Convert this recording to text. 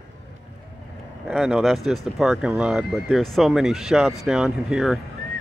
I know that's just the parking lot, but there's so many shops down in here.